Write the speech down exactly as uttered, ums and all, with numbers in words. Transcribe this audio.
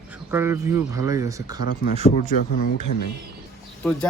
সকালের ভিউ ভালোই আছে, খারাপ না, সূর্য এখনো উঠে নাই। তো।